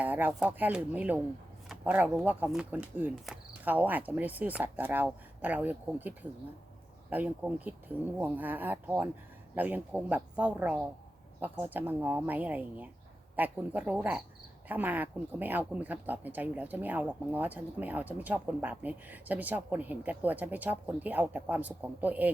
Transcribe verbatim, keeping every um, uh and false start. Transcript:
เราก็แค่ลืมไม่ลง เพราะเรารู้ว่าเขามีคนอื่น เขาอาจจะไม่ได้ซื่อสัตย์กับเรา แต่เรายังคงคิดถึงอะ เรายังคงคิดถึงห่วงหาอาทร เรายังคงแบบเฝ้ารอ ว่าเขาจะมาง้อไหมอะไรอย่างเงี้ย แต่คุณก็รู้แหละ ถ้ามาคุณก็ไม่เอาคุณมีคำตอบในใจอยู่แล้วฉันไม่เอาหรอกมาง้อฉันก็ไม่เอาฉันไม่ชอบคนแบบนี้ฉันไม่ชอบคนเห็นแก่ตัวฉันไม่ชอบคนที่เอาแต่ความสุขของตัวเอง